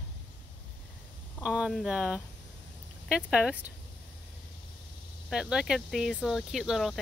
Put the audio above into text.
On the fence post. But look at these little cute little